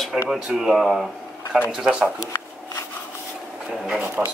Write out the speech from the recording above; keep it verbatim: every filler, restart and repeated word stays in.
I'm going to uh, cut into the circle. Okay, I'm gonna first.